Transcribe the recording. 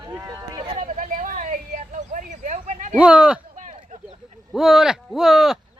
ઓ ઓ લે ઓ.